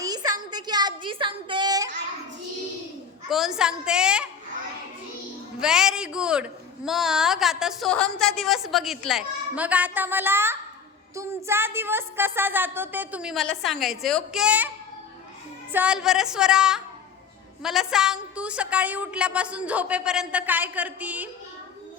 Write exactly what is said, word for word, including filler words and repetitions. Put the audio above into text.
आई सांगते की आजी सांगते? कोण सांगते? Very good. मग आता सोहमचा दिवस बघितलाय, मग आता मला तुमचा दिवस कसा जातो ते तुम्ही मला सांगायचे, ओके? चल बरं स्वरा, मला सांग, तू सकाळी उठल्यापासून झोपेपर्यंत काय करती?